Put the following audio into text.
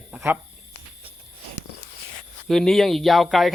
นะครับ คืนนี้ยังอีกยาวไกล